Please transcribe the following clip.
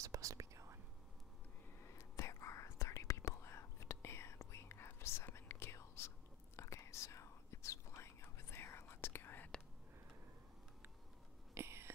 Supposed to be going. There are 30 people left, and we have 7 kills. Okay, so it's flying over there. Let's go ahead and.